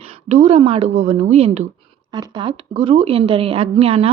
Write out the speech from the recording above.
ದೂರ ಮಾಡುವವನು ಎಂದು. ಅರ್ಥಾತ್ ಗುರು ಎಂದರೆ ಅಜ್ಞಾನ.